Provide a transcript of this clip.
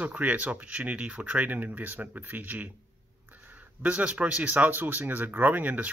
Creates opportunity for trade and investment with Fiji. Business process outsourcing is a growing industry.